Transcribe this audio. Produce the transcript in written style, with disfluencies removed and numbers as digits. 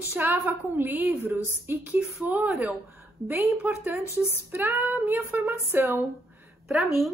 Presenteava com livros e que foram bem importantes para minha formação, para mim.